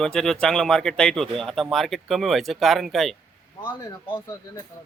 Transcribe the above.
2-4 दिवस चांगलं market tight होतं, आता मार्केट कमी व्हायचं कारण काय? माल आहे ना, पावसाचे लय खराब.